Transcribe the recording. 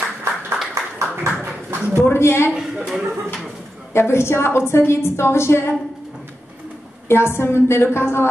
Výborně. Já bych chtěla ocenit to, že já jsem nedokázala.